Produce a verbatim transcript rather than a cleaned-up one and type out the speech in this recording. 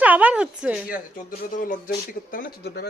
আবার হচ্ছে। কি আছে, চোদ্দটা তবে লজ্জাবতী করতে হবে না, চোদ্দটা।